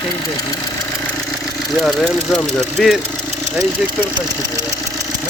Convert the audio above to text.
Şey dedi. Ya Remzi amca, bir enjektör kaç lira ya?